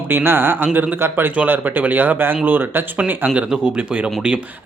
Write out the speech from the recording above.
அப்படின்னா அங்கேருந்து காட்பாடி ஜோலார்பேட்டை வழியாக பெங்களூர் டச் பண்ணி அங்கேருந்து ஹூப்ளி போயிட முடியும்.